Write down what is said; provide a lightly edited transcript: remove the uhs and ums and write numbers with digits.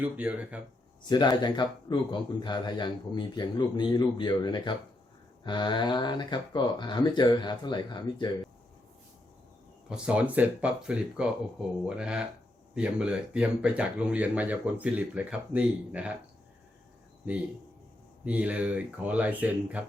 รูปเดียวนะครับ เสียดายจังครับ รูปของคุณทาทายังผมมีเพียงรูปนี้รูปเดียวเลยนะครับ หานะครับก็หาไม่เจอหาเท่าไหร่ก็หาไม่เจอ พอสอนเสร็จปั๊บฟิลิปก็โอ้โหนะฮะเตรียมมาเลย เตรียมไปจากโรงเรียนมายากลฟิลิปเลยครับนี่นะฮะ นี่เลยขอลายเซ็นครับ